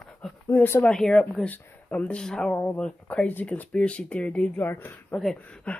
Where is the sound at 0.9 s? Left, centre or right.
Centre.